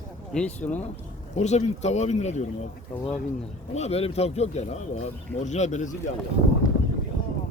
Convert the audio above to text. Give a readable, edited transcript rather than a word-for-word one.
Ne istiyorsun ona? Horza bin, tavuğa 1000 lira diyorum abi. Tavuğa 1000 lira. Ama böyle bir tavuk yok yani abi. Orijinal Brezilya abi.